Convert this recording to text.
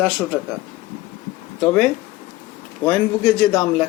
400 টাকা। তবে কয়েন বুকে যে দাম লেখা।